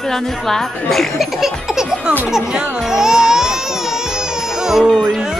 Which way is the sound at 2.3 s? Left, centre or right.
Centre.